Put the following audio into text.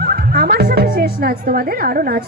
আমার সাথে শেষ নাচ, তোমাদের আরো নাচ।